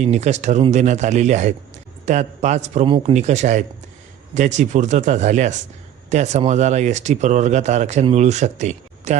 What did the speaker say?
निकष ठरवून देण्यात आलेले आहेत. त्यात 5 प्रमुख निकष आहेत, ज्याची पूर्तता झाल्यास त्या समाजाला ST प्रवर्गात आरक्षण मिळू शकते. त्या.